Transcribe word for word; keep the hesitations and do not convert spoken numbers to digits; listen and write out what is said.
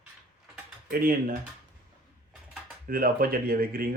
இனி என்ன, இதில் அப்பச்சட்டியை வைக்கிறீங்க.